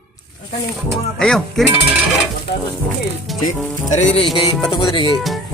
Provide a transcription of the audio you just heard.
Ang kaning kuha. Ayo, kiri. Si, ari diri kay patungod diri kay.